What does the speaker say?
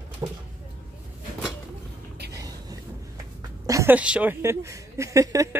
Sure.